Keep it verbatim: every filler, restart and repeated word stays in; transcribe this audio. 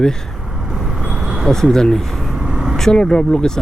অসুবিধা নেই। চলো, ড্রপ লোকেশন।